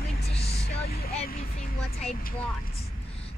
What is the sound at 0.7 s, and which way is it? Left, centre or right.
Vehicle, left.